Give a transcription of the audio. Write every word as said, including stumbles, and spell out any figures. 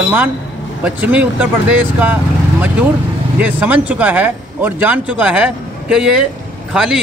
मुसलमान, पश्चिमी उत्तर प्रदेश का मजदूर ये समझ चुका है और जान चुका है कि ये खाली।